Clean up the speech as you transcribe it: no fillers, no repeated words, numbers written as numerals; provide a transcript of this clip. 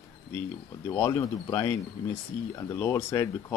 The volume of the brain you may see on the lower side because